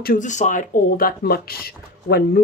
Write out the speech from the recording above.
To the side all that much when